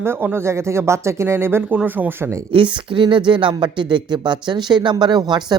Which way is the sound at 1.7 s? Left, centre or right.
Right.